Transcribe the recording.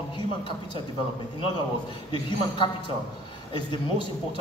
Human capital development. In other words, the human capital is the most important.